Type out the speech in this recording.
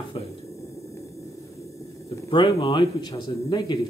Cathode. The bromide, which has a negative